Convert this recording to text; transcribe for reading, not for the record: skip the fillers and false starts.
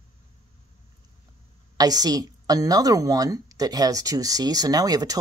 I see another one that has two C's, so now we have a total